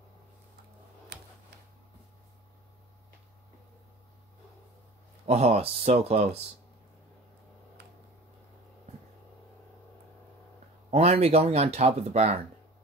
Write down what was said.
Oh, so close. I'm going to be going on top of the barn.